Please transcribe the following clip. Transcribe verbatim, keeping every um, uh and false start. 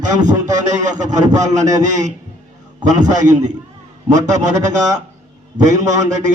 అంశంతోనే ఈ యొక్క పరిపాలన అనేది కొనసాగింది. మొట్టమొదటగా జగన్మోహన్ రెడ్డి.